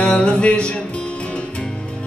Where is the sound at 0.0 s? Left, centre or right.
Left.